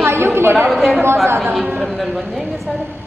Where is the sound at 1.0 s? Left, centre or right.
Right.